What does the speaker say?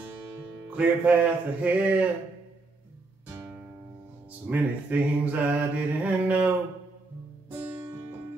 Clear path ahead. So many things I didn't know.